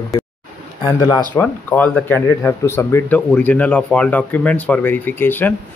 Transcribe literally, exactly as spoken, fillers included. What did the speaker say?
And the last one, call the candidate have to submit the original of all documents for verification.